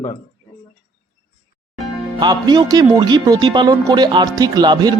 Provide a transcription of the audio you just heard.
আপনিও কি মুরগি প্রতিপালন করে আর্থিক লাভের?